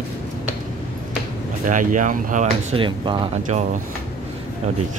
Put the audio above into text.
等下一样拍完408就要离开。